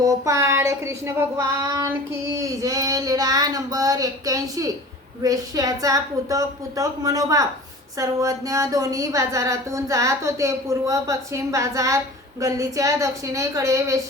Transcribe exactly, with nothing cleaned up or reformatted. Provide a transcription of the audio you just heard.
गोपाळ कृष्ण भगवान की जय. लीळा नंबर एक्क्याऐंशी. वेश्याचा पुतक पुतक मनोभाव. सर्वज्ञ दोन्ही बाजारातून जात होते. पूर्व पश्चिम बाजार. गल्लीच्या दक्षिणेकडे वेश्या.